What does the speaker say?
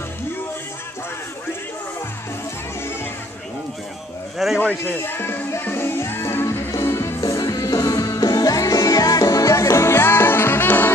That ain't what he said.